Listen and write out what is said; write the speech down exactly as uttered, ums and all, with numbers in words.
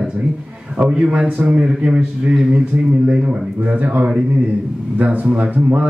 कि अब यो मान्छेसँग मेरो केमिस्ट्री मिल्छ कि मिल्दैन भन्ने कुरा चाहिँ अगाडि नै जाँचौँ लाग्छ मलाई।